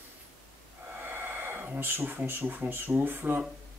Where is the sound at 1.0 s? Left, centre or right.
Right.